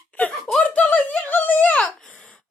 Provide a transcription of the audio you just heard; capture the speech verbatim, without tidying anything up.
Ortalık yıkılıyor.